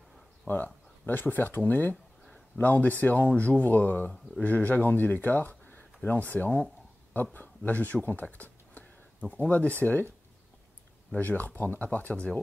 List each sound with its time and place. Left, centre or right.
0.5 s speech: left
1.0 s speech: left
2.2 s a sound: centre
2.6 s speech: left
11.1 s speech: left